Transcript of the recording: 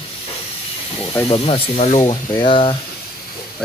Bộ tay bấm là Shimano với.